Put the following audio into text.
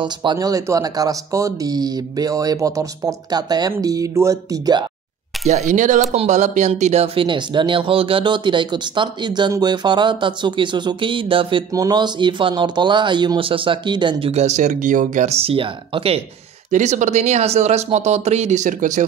Spanyol itu Ana Carrasco di BOE Motorsport KTM di 23. Ya, ini adalah pembalap yang tidak finish. Daniel Holgado tidak ikut start, Izan Guevara, Tatsuki Suzuki, David Munoz, Ivan Ortola, Ayumu Sasaki, dan juga Sergio Garcia. Oke, jadi seperti ini hasil race Moto3 di sirkuit.